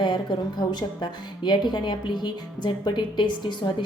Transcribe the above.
तयार करून खाऊ शकता. या ठिकाणी आपली ही झटपटीत टेस्टी स्वादिष्ट.